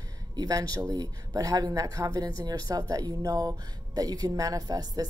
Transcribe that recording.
eventually, but having that confidence in yourself that you know that you can manifest this.